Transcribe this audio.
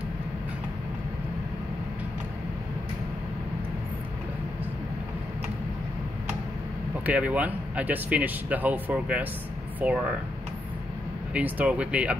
Okay everyone, I just finished the whole progress for install weekly.